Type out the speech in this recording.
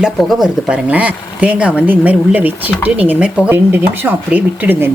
புகை வருது பாருங்களேன். தேங்காய் வந்து இந்த மாதிரி உள்ளே வச்சுட்டு நீங்கள் இந்த மாதிரி புகை 2 நிமிஷம் அப்படியே விட்டுடுங்க.